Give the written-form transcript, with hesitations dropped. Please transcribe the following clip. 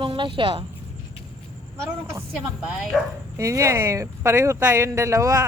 Na siya. Marunong kasi siya mag-bike. Yun nga eh. Pareho tayong dalawa.